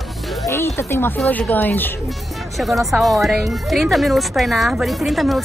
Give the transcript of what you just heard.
Eita, tem uma fila gigante. Chegou a nossa hora, hein? 30 minutos pra ir na árvore, 30 minutos.